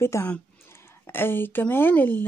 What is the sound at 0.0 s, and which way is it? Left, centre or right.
Speech, left.